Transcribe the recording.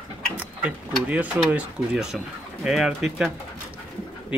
Es curioso, es curioso. ¿Eh, artista?